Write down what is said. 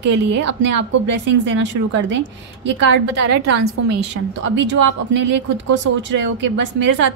के लिए अपने आप को ब्लेसिंग्स देना शुरू कर दें। ये कार्ड बता रहा है ट्रांसफॉर्मेशन। तो अभी जो आप अपने लिए खुद को सोच रहे हो कि बस मेरे साथ।